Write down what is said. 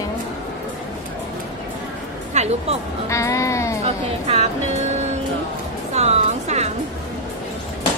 ถ่ายรูปปก โอเคครับหนึ่งสองสาม